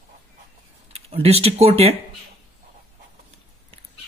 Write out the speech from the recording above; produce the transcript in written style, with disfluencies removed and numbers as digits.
District কোর্টে।